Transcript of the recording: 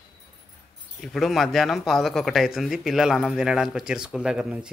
ఇప్పుడు మధ్యాహ్నం 12:45 అవుతుంది. పిల్లలు అన్నం తినడానికి వచ్చారు స్కూల్ దగ్గర నుంచి.